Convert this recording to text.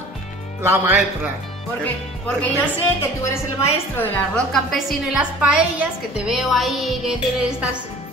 La maestra. Porque yo sé que tú eres el maestro del arroz campesino y las paellas, que te veo ahí, que tienes estas.